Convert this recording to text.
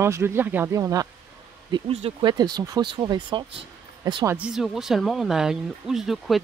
Linge de lit, regardez, on a des housses de couette, elles sont phosphorescentes. Elles sont à 10 € seulement. On a une housse de couette.